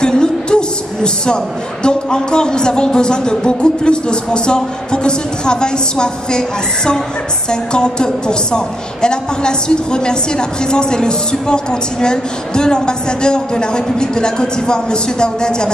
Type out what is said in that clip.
Que nous tous nous sommes. Donc encore, nous avons besoin de beaucoup plus de sponsors pour que ce travail soit fait à 150%. Elle a par la suite remercié la présence et le support continuel de l'ambassadeur de la République de la Côte d'Ivoire, M. Daouda.